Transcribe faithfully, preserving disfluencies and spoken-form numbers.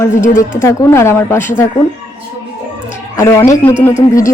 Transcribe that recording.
Video দেখতে থাকুন আর আমার পাশে থাকুন। আরও অনেক নতুন নতুন ভিডিও।